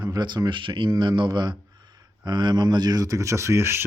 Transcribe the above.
Wlecą jeszcze inne, nowe. Mam nadzieję, że do tego czasu jeszcze.